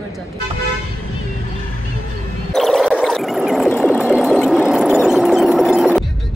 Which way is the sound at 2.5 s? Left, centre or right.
Centre.